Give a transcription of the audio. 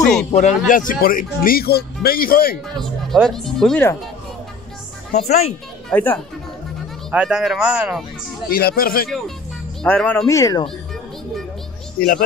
Sí, ya, sí, por mi hijo, ven hijo, ven. A ver, pues mira. McFly, ahí está. Ahí está mi hermano. Y la Perfect. A ver, hermano, mírenlo. Y la